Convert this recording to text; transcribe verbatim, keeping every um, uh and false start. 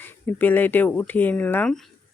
প্লেটে উঠিয়ে নিলাম।